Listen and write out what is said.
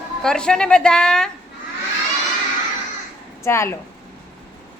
કરશો ને બધા? ચાલો.